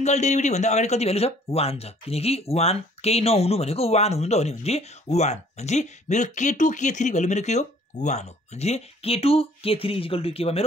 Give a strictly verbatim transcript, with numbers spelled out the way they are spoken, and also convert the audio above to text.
Derivative भन्दा अगाडि कति भ्यालु छ वान छ किनकि वान केही नहुनु भनेको वान हुनु त हो नि भनेपछि वान भनेपछि मेरो K two K three value मेरो के हो वान हो भनेपछि K two K three is equal to के भयो मेरो।